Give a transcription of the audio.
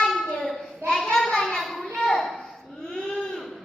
Je. Jajan banyak gula.